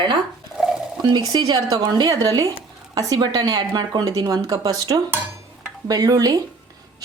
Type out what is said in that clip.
ಒಂದು mixie jar ತೊಗೊಂಡು ಅದರಲ್ಲಿ ಹಸಿ ಬಟಾಣಿ ಆ್ಯಡ್ ಮಾಡ್ಕೊಂಡಿದ್ದೀನಿ 1 ಕಪ್ಪಷ್ಟು, ಬೆಳ್ಳುಳ್ಳಿ.